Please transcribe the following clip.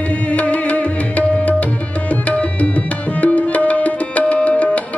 (no speech)